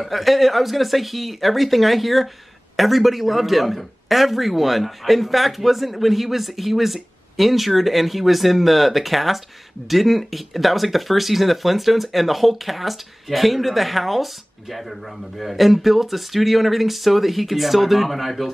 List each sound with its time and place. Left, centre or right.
0.0 s speech: centre